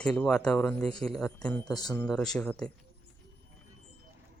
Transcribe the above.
येथील वातावरण देखील अत्यंत सुंदर असे होते.